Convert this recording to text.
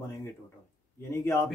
बनेंगे टोटल, यानी कि आप।